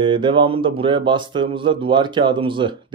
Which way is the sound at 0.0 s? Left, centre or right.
Centre.